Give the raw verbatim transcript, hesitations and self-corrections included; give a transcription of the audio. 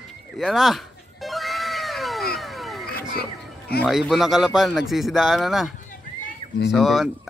Yan na. So, mga ibon ng Calapan, nagsisidaan na na. So,